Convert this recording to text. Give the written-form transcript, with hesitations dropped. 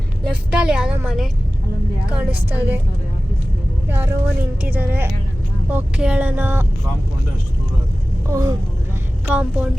ಲೆಫ್ಟಲ್ಲಿ ಯಾವುದೋ ಮನೆ ಕಾಣಿಸ್ತಾ ಇದೆ. ಯಾರೋ ನಿಂತಿದ್ದಾರೆ. ಹೋಗಿ ಕೇಳೋಣ. ಕಾಂಪೌಂಡ್ ಅಷ್ಟು ದೂರ. ಓ, ಕಾಂಪೌಂಡ್.